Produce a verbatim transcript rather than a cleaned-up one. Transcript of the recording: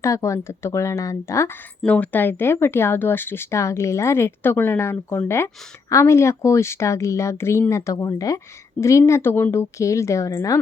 ಆಗುವಂಥದ್ದು ತೊಗೊಳ್ಳೋಣ ಅಂತ ನೋಡ್ತಾ ಇದ್ದೆ. ಬಟ್ ಯಾವುದೂ ಅಷ್ಟು ಇಷ್ಟ ಆಗಲಿಲ್ಲ. ರೆಡ್ ತೊಗೊಳ್ಳೋಣ ಅಂದ್ಕೊಂಡೆ, ಆಮೇಲೆ ಯಾಕೋ ಇಷ್ಟ ಆಗಲಿಲ್ಲ, ಗ್ರೀನ್ನ ತೊಗೊಂಡೆ. ಗ್ರೀನ್ನ ತೊಗೊಂಡು ಕೇಳಿದೆ ಅವರನ್ನು.